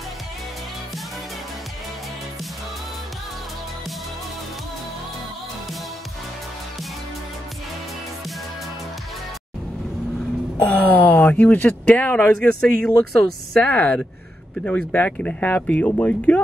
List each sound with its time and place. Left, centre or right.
10.6 s speech: left; by 13.3 s centre
13.6 s speech: left